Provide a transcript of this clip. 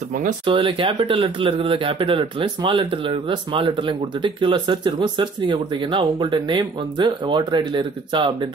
So அதில் capital லெட்டர்ல இருக்கிறத கேபிட்டல் லெட்டர்லையும் ஸ்மால் லெட்டர்ல இருக்கிறத ஸ்மால் லெட்டர்லையும் கொடுத்துட்டு கீழே சர்ச் இருக்கும். சர்ச் நீங்க கொடுத்தீங்கன்னா உங்கள்ட்ட நேம் வந்து ஓட்டர் ஐடியில இருக்குச்சா அப்படின்ற.